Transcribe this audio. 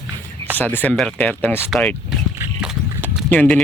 Sa December 30 ang start. Yun din.